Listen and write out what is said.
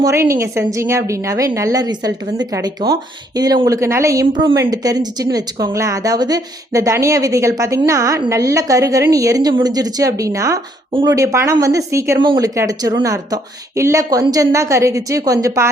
முறை நீங்கள் செஞ்சீங்க அப்படின்னாவே நல்ல ரிசல்ட் வந்து கிடைக்கும். இதில் உங்களுக்கு நல்ல இம்ப்ரூவ்மெண்ட் தெரிஞ்சிச்சுன்னு வச்சுக்கோங்களேன். அதாவது இந்த தனியா விதைகள் பார்த்திங்கன்னா நல்ல கருகருன்னு எரிஞ்சு முடிஞ்சிருச்சு அப்படின்னா உங்களுடைய பணம் வந்து சீக்கிரமாக உங்களுக்கு கிடைச்சிரும்னு அர்த்தம். இல்லை கொஞ்சம் தான் கருகுச்சு, கொஞ்சம்.